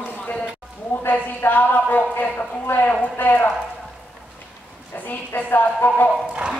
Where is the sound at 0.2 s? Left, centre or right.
Left.